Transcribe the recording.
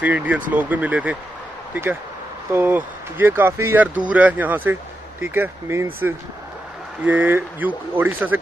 Indians लोग भी मिले थे, ठीक है। तो ये काफ़ी यार दूर है यहाँ से, ठीक है, मीन्स ये उड़ीसा से।